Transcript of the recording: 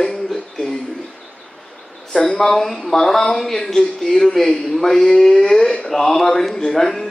தேயுமே. சென்மமும் மரணமும் என்று தீருமே இம்மையே ராமவின் இரண்டு.